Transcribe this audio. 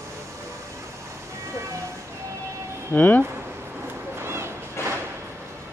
응?